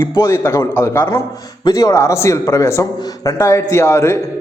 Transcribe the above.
இப்போதைய தகவல். அது காரணம் விஜயோட அரசியல் பிரவேசம் 2006.